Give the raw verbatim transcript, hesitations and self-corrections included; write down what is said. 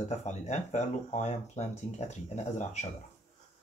تفعل الآن؟ فقال له I am planting a tree، أنا أزرع شجرة.